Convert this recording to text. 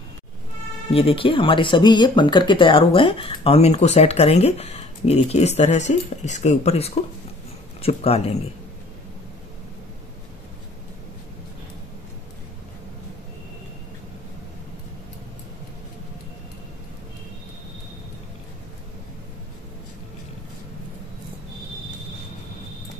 ये देखिए हमारे सभी ये बनकर के तैयार हो गए हैं। अब हम इनको सेट करेंगे। ये देखिए इस तरह से इसके ऊपर इसको चिपका लेंगे।